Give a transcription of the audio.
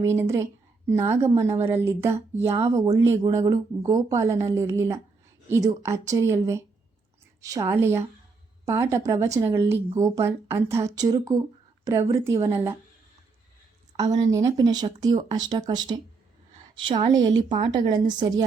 ಏನೆಂದರೆ ನಾಗಮ್ಮನವರಲ್ಲಿದ್ದ ಯಾವ ಒಳ್ಳೆಯ ಗುಣಗಳು ಗೋಪಾಲನಲ್ಲಿರಲಿಲ್ಲ. ಇದು ಅಚ್ಚರಿಯಲ್ವೇ? ಶಾಲೆಯ ಪಾಠ ಪ್ರವಚನಗಳಲ್ಲಿ ಗೋಪಾಲ್ ಅಂಥ ಚುರುಕು ಪ್ರವೃತ್ತಿಯವನಲ್ಲ. ಅವನ ನೆನಪಿನ ಶಕ್ತಿಯು ಅಷ್ಟಕ್ಕಷ್ಟೇ. ಶಾಲೆಯಲ್ಲಿ ಪಾಠಗಳನ್ನು ಸರಿಯಾಗಿ.